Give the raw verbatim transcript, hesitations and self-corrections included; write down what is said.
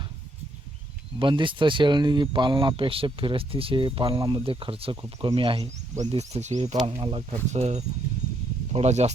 बंदिस्त शेळी पालनापेक्षा फिरस्ती शेळी पालनामध्ये खर्च खूप कमी आहे. बंदिस्त शेळी पालनाला खर्च थोडा जास्त.